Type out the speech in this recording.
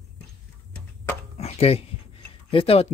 Ok, esta va a